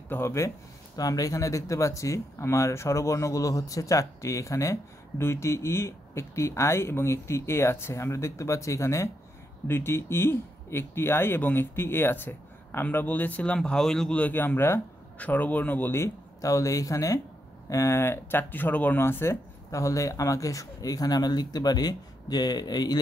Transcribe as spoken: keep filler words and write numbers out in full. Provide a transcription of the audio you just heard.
হবে। তো আমরা এখানে দেখতে পাচ্ছি আমার স্বরবর্ণগুলো হচ্ছে চারটি, এখানে দুইটি ই, একটি আই এবং একটি এ আছে। আমরা দেখতে পাচ্ছি এখানে দুইটি ই, একটি আই এবং একটি এ আছে। আমরা বলেছিলাম ভাওয়েলগুলোকে আমরা স্বরবর্ণ বলি, তাহলে এখানে চারটি স্বরবর্ণ আছে। তাহলে আমাকে এখানে আমরা লিখতে পারি যে এই।